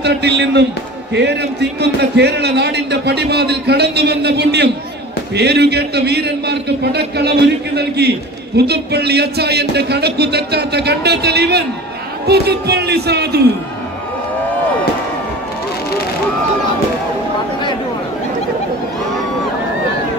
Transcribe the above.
തട്ടിൽ നിന്നും കേരം തിങ്ങുന്ന കേരള നാടിന്റെ പടിവാതിൽ കടന്നു വന്ന പുണ്യം പേരുകേട്ട വീരന്മാർക്ക് പടക്കളം ഒരുക്കി നൽകി പുതുപ്പള്ളി അച്ചായന്റെ കണക്കു തെറ്റാത്ത കണ്ടെത്തൽ ഇവൻ പുതുപ്പള്ളി സാധു.